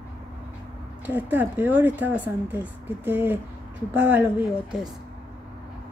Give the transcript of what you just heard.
Ya está, peor estabas antes, que te chupabas los bigotes.